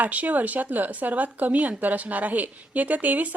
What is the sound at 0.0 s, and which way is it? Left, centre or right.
A woman's voice, right.